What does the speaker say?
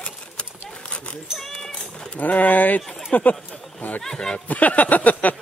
All right. Oh, crap.